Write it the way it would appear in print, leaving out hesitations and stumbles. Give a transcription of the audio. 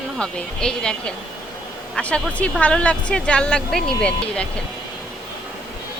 হবে। এই যে দেখেন, আশা করছি ভালো লাগছে, যার লাগবে নিবেন। এই যে দেখেন।